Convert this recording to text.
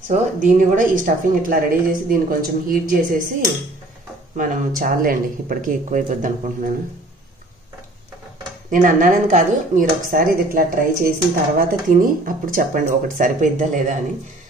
So దీన్ని కూడా ఈ స్టఫింగ్ ఇట్లా రెడీ చేసి దీన్ని కొంచెం హీట్ చేసేసి మనం చాలండి, ఇప్పటికీ ఎక్కువైపోద్ది అనుకుంటున్నాను. నేను అన్నానని కాదు, మీరు ఒకసారి ఇది ఇట్లా ట్రై చేసిన తర్వాత తిని అప్పుడు చెప్పండి ఒకటి సరిపోయిద్దా లేదా అని.